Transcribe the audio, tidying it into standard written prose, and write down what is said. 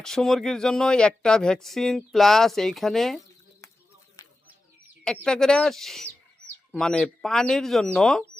100 মুরগির জন্য একটা ভ্যাকসিন প্লাস এইখানে একটা করে মানে পানির জন্য।